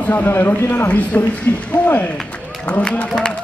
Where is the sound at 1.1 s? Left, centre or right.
Left.